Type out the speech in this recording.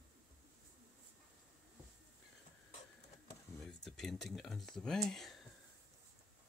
Move the painting out of the way.